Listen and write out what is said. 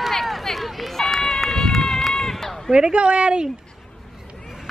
Way to go, Addie.